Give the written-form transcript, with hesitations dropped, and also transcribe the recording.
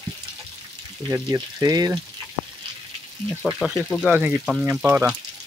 Hoje é dia de feira. É só que eu achei esse lugarzinho aqui pra me amparar.